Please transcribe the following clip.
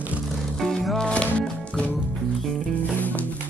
Beyond ghost.